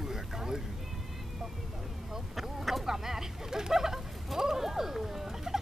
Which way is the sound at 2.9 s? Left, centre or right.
Centre.